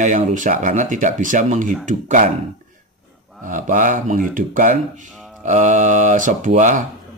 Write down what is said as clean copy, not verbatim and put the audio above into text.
Yang rusak karena tidak bisa menghidupkan sebuah.